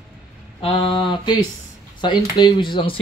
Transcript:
Case sa InPlay, which is ang